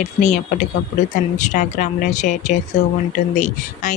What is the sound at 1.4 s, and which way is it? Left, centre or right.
Speech, left.